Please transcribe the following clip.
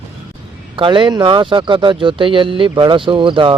ಕಳೆನಾಶಕದ ಜೊತೆಯಲ್ಲಿ ಬಳಸುವುದಾದರೆ.